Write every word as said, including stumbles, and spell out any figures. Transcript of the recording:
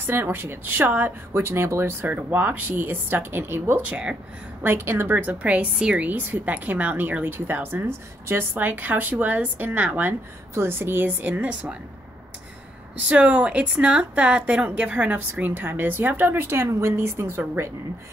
Accident or she gets shot, which enables her to walk. She is stuck in a wheelchair, like in the Birds of Prey series that came out in the early two thousands, just like how she was in that one, Felicity is in this one. So it's not that they don't give her enough screen time, it is you have to understand when these things were written.